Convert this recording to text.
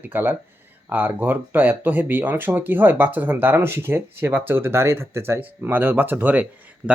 Colour. আর ঘরটা এত heavy, অনেক সময় কি হয়, বাচ্চা যখন দাঁড়ানো শিখে সে বাচ্চা উঠে দাঁড়িয়ে থাকতে চায়, মাঝে মাঝে বাচ্চা ধরে।